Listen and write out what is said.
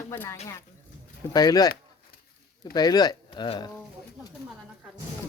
บ่นายาก ขึ้นไปเรื่อย ขึ้นไปเรื่อยเออ เราขึ้นมาแล้วนะคะทุกคน